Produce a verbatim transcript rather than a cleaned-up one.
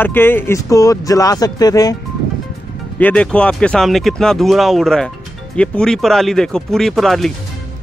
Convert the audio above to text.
के इसको जला सकते थे। ये देखो आपके सामने कितना धुआं उड़ रहा है। ये पूरी पराली देखो, पूरी पराली।